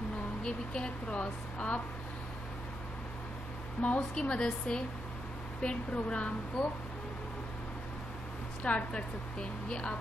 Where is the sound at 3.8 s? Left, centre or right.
Left.